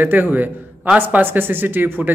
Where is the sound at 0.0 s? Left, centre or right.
Right.